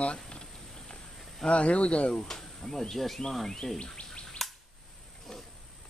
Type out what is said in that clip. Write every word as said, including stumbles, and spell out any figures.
All right, here we go. I'm gonna adjust mine too.